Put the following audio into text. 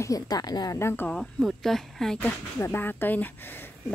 Hiện tại là đang có một cây, hai cây và ba cây này.